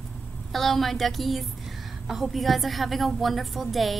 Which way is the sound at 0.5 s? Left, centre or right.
Centre.